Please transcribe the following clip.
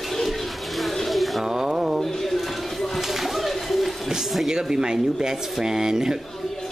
Oh. She's like, you're gonna be my new best friend.